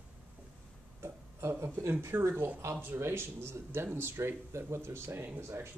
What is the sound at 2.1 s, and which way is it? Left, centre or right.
Speech, right.